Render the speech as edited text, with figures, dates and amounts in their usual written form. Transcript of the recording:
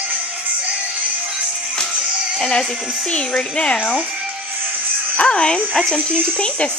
And as you can see right now, I'm attempting to paint this.